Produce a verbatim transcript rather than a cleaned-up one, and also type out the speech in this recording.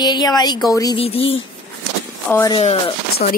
ये हमारी गौरी दीदी और सॉरी।